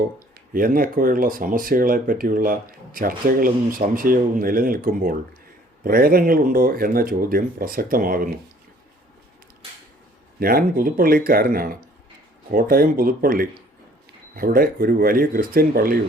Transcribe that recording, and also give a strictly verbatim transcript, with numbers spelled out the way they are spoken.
എന്നൊക്കെയുള്ള സമസ്യകളെപ്പറ്റിയുള്ള ചർച്ചകളും സംശയവും നിലനിൽക്കുമ്പോൾ പ്രേതങ്ങളുണ്ടോ എന്ന ചോദ്യം പ്രസക്തമാകുന്നു. ഞാൻ പുതുപ്പള്ളിക്കാരനാണ്. കോട്ടയം പുതുപ്പള്ളി. അവിടെ ഒരു വലിയ ക്രിസ്ത്യൻ പള്ളിയുണ്ട്.